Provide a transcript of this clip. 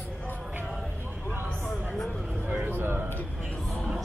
Where's